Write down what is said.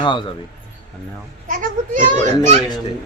নেওয়া যাবে। এমনি।